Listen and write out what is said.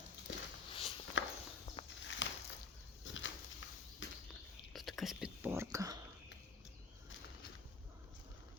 Тут якась підпорка.